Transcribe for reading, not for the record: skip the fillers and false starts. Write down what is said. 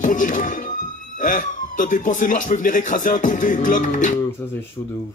Eh, dans tes pensées noires, je peux venir écraser un condé. Glock. Ça c'est chaud de ouf.